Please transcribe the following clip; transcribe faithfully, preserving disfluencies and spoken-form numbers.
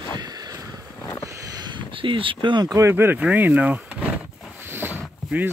See, he's spilling quite a bit of grain though. He's